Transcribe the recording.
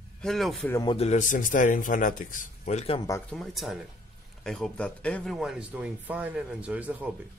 Hello fellow modelers and styrene fanatics, welcome back to my channel. I hope that everyone is doing fine and enjoys the hobby.